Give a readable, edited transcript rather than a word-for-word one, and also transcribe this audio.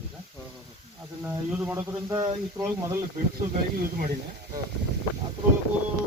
ಅದನ್ನ ಯೂಸ್ ಮಾಡೋದ್ರಿಂದ ಇದ್ರೊಳಗೆ ಮೊದಲು ಬಿಡಿಸು ಬೆಳೆಗೆ ಯೂಸ್ ಮಾಡೀನಿ. ಅದ್ರೊಳಗೂ.